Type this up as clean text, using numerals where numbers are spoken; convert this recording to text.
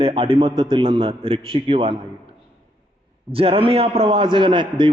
അടിമത്തത്തിൽ നിന്ന് രക്ഷിക്കുവാനായിട്ട്. ജെറമിയ പ്രവാചകനെ ദൈവം.